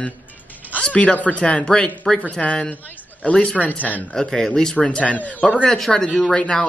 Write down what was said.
Speed up for 10. Break. Break for 10. At least we're in 10. Okay, at least we're in 10. What we're going to try to do right now